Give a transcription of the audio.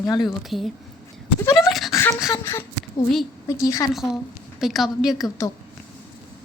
ยอดอยู่โอเค อุ๊ยมันคันคันคันอุ้ยเมื่อกี้คันคอ ไปเกาแป๊บเดียวเกือบตก